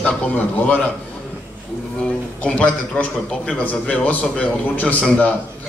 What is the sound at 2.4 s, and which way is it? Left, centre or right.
A man's voice, centre.